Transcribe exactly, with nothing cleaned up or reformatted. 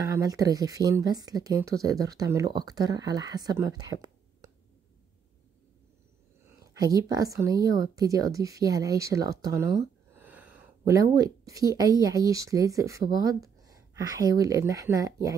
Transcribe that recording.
عملت رغيفين بس، لكن انتوا تقدروا تعملوا أكتر على حسب ما بتحبوا. هجيب بقى صينية وابتدي أضيف فيها العيش اللي قطعناه، ولو في اي عيش لازق في بعض هحاول ان إحنا يعني.